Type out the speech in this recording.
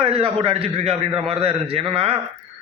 எதுக்குடா போட்டு அடிச்சிட்டு இருக்க அப்படின்ற மாதிரி தான் இருந்துச்சு. என்னன்னா,